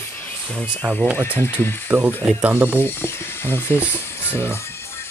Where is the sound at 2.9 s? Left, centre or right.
Left.